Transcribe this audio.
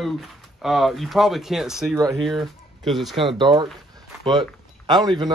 You probably can't see right here because it's kind of dark, but I don't even know.